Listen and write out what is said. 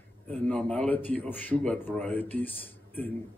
Normality of Schubert varieties in